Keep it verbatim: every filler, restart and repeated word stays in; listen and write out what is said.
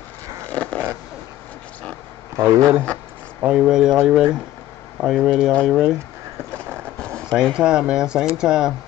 Are you ready? Are you ready? Are you ready? Are you ready? Are you ready? Same time, man. Same time.